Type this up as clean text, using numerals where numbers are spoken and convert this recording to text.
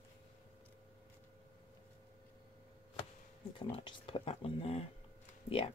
I think I might just put that one there. Yeah.